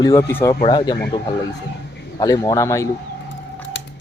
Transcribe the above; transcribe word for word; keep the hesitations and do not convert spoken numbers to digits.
উলিওৱাৰ পিছৰ পৰা এতিয়া মনটো ভাল লাগিছে। কালি মৰণা মাৰিলোঁ।